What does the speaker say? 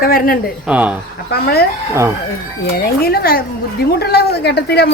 ഒക്കെ വരുന്നുണ്ട്. അപ്പൊ നമ്മള് ഏതെങ്കിലും ബുദ്ധിമുട്ടുള്ള ഘട്ടത്തിൽ.